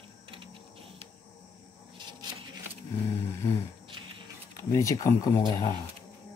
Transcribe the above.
अभी नीचे कम कम हो गया। हाँ।